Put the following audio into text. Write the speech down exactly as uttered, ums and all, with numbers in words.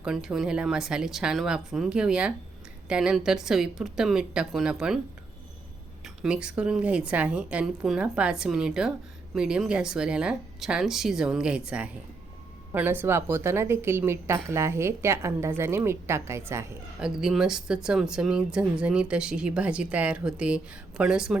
झाकण ठेवून ह्याला मसाले छान वाफवून घेऊया. त्यानंतर चवीपुरतं मीठ टाकून आपण मिक्स करून घ्यायचं आहे आणि पुन्हा पाच मिनिटं मीडियम गॅसवर ह्याला छान शिजवून घ्यायचं आहे. फणस वाफवताना देखील मीठ टाकलं आहे, त्या अंदाजाने मीठ टाकायचं आहे. अगदी मस्त चमचमीत झणझणीत अशी ही भाजी तयार होते. फणस.